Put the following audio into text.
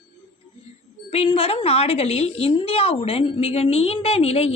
பின்வரும் நாடுகளில் இந்தியாவுடன் மிக நீண்ட நில.